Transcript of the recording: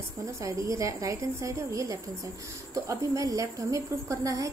मतलब साइड, ये right hand side है और ये left hand side. तो अभी मैं लेफ्ट हमें प्रूफ करना है।